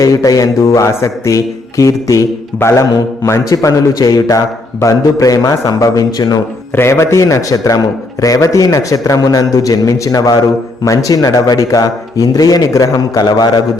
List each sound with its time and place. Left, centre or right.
0.0 s speech: left
6.7 s a man's voice: left